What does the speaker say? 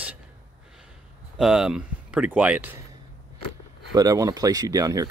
Pretty quiet, but I want to place you down here.